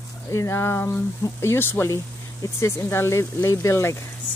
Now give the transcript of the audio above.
In usually it says in the label like